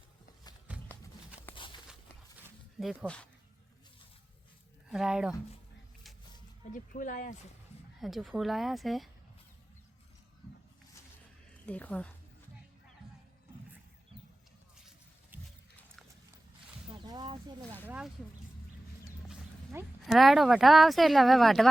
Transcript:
દેખો રાયડો. હજી ફૂલ આયા છે. હજુ ફૂલ આવ્યા છે, દેખો. વાઢવા આવશે એટલે વાઢવા આવશું. રાયડો વઢાવા આવશે એટલે હવે વાઢવા.